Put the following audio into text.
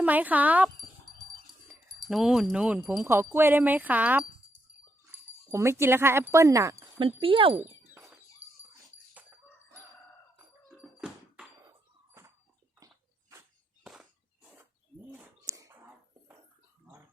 ไหมครับ นู่นนู่นผมขอกล้วยได้ไหมครับ ผมไม่กินแล้วค่ะแอปเปิลน่ะ มันเปรี้ยว